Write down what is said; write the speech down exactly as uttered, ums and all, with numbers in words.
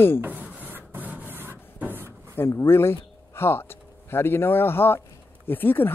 And really hot. How do you know how hot? If you can